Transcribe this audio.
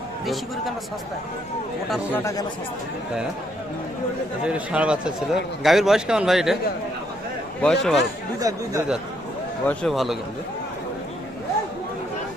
দেশি গরু কেন সস্তা, ওটা রোজাটা গেল সস্তা। তাই না? এটা ষাঁড় বাচ্চা ছিল। গাভীর বয়স কেমন ভাই এটা? বয়সও ভালো, দুই দাঁত। বয়সও ভালো কিন্তু।